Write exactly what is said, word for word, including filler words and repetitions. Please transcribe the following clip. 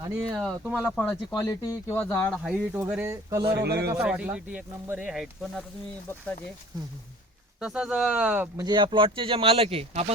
आणि अं, तुम्हाला फळाची क्वालिटी किंवा झाड हाईट वगैरे, कलर वगैरे कसा वाटला? क्वालिटी एक नंबर आहे. हाईट पण आता तुम्ही बघता जे. तसंच अं, म्हणजे या प्लॉटचे जे मालक आहे आपण.